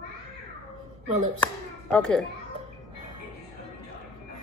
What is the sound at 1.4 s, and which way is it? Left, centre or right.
Speech, centre.